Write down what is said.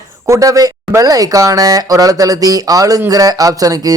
கூட்டவே bell ஐக்கான ஒரு அழுத்தழுத்தி ஆளுங்கிற ஆப்ஷனுக்கு.